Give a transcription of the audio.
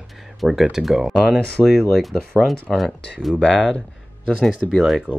We're good to go. Honestly, like the fronts aren't too bad. It just needs to be like a